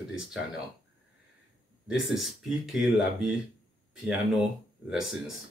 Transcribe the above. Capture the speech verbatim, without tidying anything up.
This channel. This is P K Labi Piano Lessons.